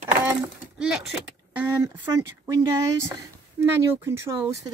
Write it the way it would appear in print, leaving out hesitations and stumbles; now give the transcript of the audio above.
Electric front windows, manual controls for